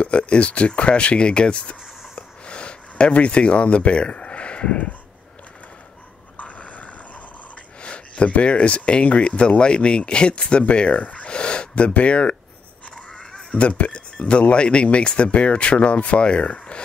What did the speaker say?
is crashing against everything on the bear. The bear is angry. The lightning hits the bear. The lightning makes the bear turn on fire.